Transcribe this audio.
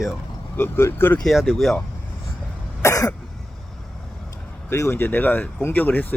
그렇게 해야 되고요. 그리고 이제 내가 공격을 했어요.